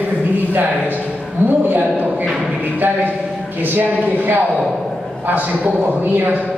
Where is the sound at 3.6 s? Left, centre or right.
Right.